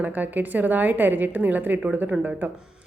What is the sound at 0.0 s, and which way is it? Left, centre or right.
A woman's voice, right.